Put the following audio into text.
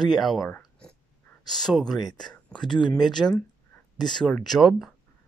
Hour. So great. Could you imagine this your job?